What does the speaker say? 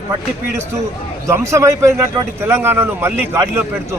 పట్టి పీడిస్తూ ధ్వంసమైపోయినటువంటి తెలంగాణను మళ్ళీ గాడిలో పెడుతూ.